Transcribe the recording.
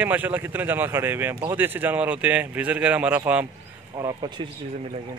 माशाल्लाह कितने जानवर खड़े हुए हैं, बहुत ही अच्छे जानवर होते हैं। विजिट करें हमारा फार्म और आपको अच्छी अच्छी चीज़ें मिलेंगी।